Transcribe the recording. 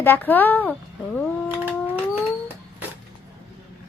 দেখো, ও।